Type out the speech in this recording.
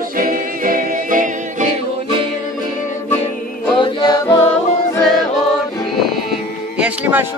שיר, גילו ניר ניר ניר, עוד יבואו זרעונים. יש לי משהו.